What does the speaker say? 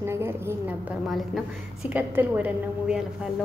ነገር ይሄን ነበር ማለት ነው። ሲቀጥል ወደ እነ ሙቢ አልፋለሁ።